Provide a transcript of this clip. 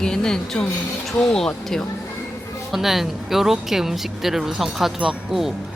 얘는 좀 좋은 것 같아요. 저는 이렇게 음식들을 우선 가져왔고.